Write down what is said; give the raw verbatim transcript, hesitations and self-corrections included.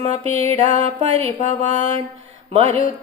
പീഡാ പരിഭവാൻ മരു.